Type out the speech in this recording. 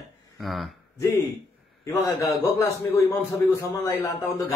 G, ಇವಾಗ ಗೋಕುಲಾಷ್ಟಮಿಗೂ ಇಮಾಮ್ ಸಾಬಿಗೂ ಸಂಬಂಧ ಇಲ್ಲ ಅಂತ ಒಂದು.